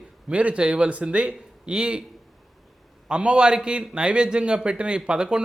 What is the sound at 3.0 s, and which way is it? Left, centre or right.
Speech, centre.